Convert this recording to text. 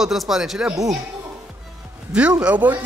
Transparente, ele é burro. Viu? É o Boquinha.